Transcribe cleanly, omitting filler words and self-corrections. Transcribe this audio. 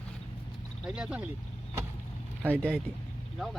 आहे चांगली. आहे ते, आहे ते. जाऊ का?